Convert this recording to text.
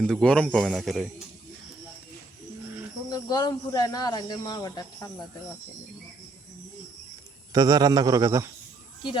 কিন্তু গরম কমে না কেরে। গরম ফুরায় না, আর আগে মা বাটা ঠান্ডাতে বাঁচে না। দাদা রান্না করো গাদা। কি?